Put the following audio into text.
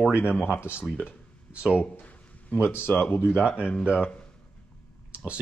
Then we'll have to sleeve it. So we'll do that, and I'll see.